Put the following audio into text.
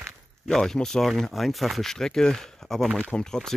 Ja, ich muss sagen, einfache Strecke, aber man kommt trotzdem.